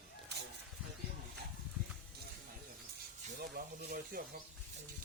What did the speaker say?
เดี๋ยวรอบหลังมาดูรอยเชื่อมครับ